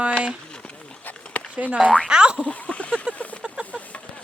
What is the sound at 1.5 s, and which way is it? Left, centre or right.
Boing, right.